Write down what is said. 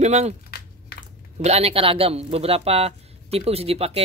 Memang beraneka ragam, beberapa tipe bisa dipakai.